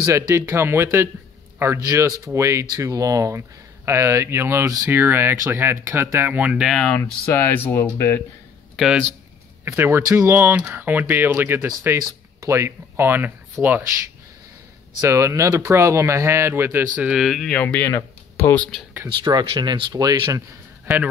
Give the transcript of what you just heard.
That did come with it are just way too long. You'll notice here I actually had to cut that one down size a little bit, because if they were too long, I wouldn't be able to get this face plate on flush. So another problem I had with this is, you know, being a post-construction installation, I had to